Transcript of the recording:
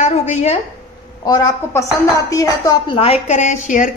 तैयार हो गई है और आपको पसंद आती है तो आप लाइक करें, शेयर।